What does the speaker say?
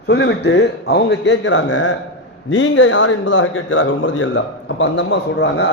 சொல்லிவிட்டு அவங்க கேட்குறாங்க, நீங்க யார் என்பதாக கேட்கிறார்கள் உமர் ரலியல்லாஹு. அப்ப அந்த அம்மா சொல்றாங்க,